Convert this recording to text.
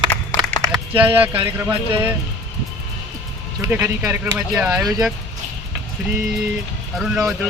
आजच्या या कार्यक्रमाचे, छोटेखानी कार्यक्रमाचे आयोजक श्री अरुणराव.